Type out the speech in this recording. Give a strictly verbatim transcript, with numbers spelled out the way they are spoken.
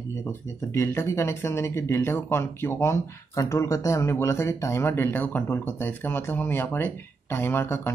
तो डेल्टा की कनेक्शन देने के डेल्टा को कौन कौन कंट्रोल करता है, हमने बोला था कि टाइमर डेल्टा को कंट्रोल करता है। इसका मतलब हम यहाँ पर टाइमर का।